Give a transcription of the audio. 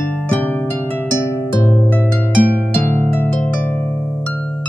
(no speech)